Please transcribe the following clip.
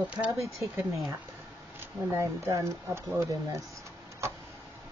I'll probably take a nap when I'm done uploading this.